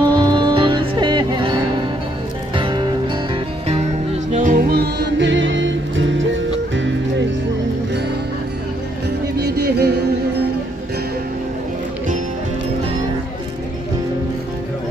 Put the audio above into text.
His hair. There's no one there to trace it if you did.